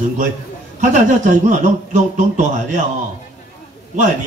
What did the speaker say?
过，较早这财军啊，拢大汉了吼，我会。